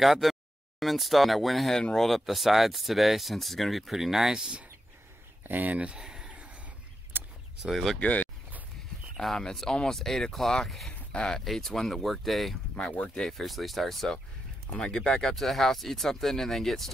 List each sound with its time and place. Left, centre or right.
0.0 s speech: centre
5.5 s speech: right; by 6.3 s centre
7.1 s a sound: right
7.6 s speech: centre
8.0 s speech: left
9.1 s speech: centre
11.1 s speech: centre
11.4 s speech: centre
12.9 s speech: left
13.3 s speech: centre
14.7 s speech: centre
15.1 s speech: centre